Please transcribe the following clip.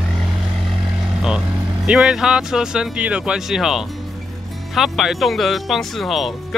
哦，因为它车身低的关系哈，它摆动的方式哈，跟。